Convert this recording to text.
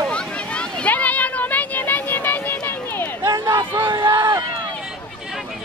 Gyere, Janó, menjél, menjél, menjél, menjél! Menj már följebb!